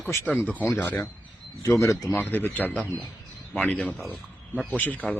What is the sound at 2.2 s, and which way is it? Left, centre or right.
Speech, left.